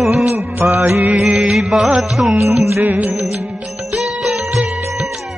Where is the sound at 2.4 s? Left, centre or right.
Right.